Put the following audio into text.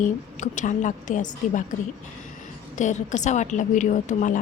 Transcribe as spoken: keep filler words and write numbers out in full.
खूप छान लागते असती भाकरी. तर कसा वाटला व्हिडिओ तुम्हाला?